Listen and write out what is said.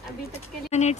अभी तक के लिए। मिनट।